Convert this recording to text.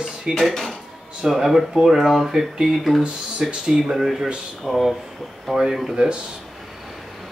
Heated, so I would pour around 50 to 60 milliliters of oil into this.